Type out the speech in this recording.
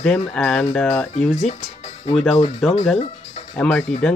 Them and use it without dongle, MRT dongle.